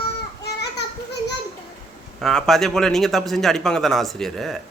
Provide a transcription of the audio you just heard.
யாராவது தப்பு செஞ்சா அடிப்பாங்க. அப்போ அதே போல் நீங்கள் தப்பு செஞ்சு அடிப்பாங்க தானே ஆசிரியர்?